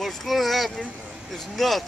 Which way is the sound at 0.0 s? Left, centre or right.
Centre.